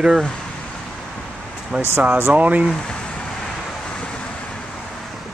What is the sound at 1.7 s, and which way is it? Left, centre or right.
Speech, right.